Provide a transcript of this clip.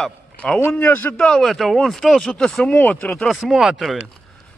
А он не ожидал этого, он стал что-то смотрит, рассматривает.